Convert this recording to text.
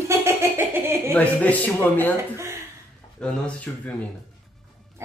Mas neste momento, eu não assisti o filme ainda.